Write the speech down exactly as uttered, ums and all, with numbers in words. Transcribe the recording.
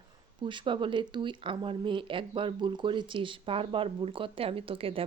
পুষ্পা বলে, তুই আমার মেয়ে, একবার ভুল করেছিস, বারবার ভুল করতে আমি তোকে দেব।